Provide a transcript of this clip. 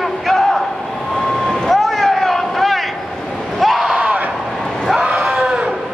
You've got. Oyez on 3. 1, 2.